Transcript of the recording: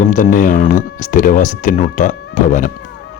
തന്നെയാണ് സ്ഥിരവാസത്തിനുള്ള ഭവനം.